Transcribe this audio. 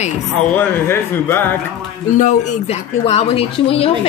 Face. I wouldn't hit you back. No, exactly why I would hit you in your face.